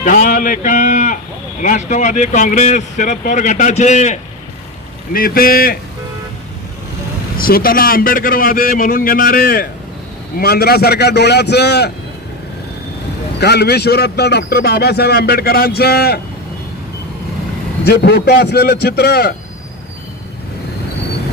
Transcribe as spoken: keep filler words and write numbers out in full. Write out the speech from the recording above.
काल एका राष्ट्रवादी काँग्रेस शरद पवार गटाचे नेते, स्वतःला आंबेडकरवादी म्हणून घेणारे, मांजरासारख्या डोळ्याचं, काल विश्वरत्न डॉक्टर बाबासाहेब आंबेडकरांचं जे फोटो असलेलं चित्र.